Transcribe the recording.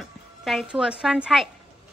在做酸菜。